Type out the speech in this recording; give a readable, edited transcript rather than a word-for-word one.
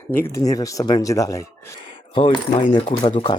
Nigdy nie wiesz, co będzie dalej. Wojt, meine kurwa Ducati.